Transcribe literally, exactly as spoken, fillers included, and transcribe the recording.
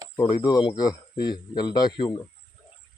അപ്പോൾ ഇത് നമുക്ക് ഈ എൽഡാഹ്യൂം.